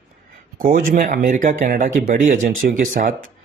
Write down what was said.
कोज में America, Canada की बड़ी एजेंसियों के साथ।